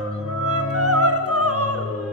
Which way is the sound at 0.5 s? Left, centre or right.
Right.